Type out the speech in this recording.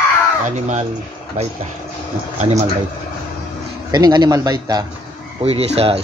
Animal Vita, no? Animal Vita. Kaning Animal Vita pwede sa.